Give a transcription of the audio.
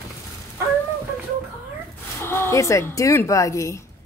A remote control car? It's a dune buggy.